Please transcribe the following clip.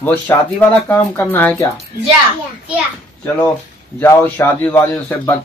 वो शादी वाला काम करना है क्या? जा। चलो जाओ शादी वाले से।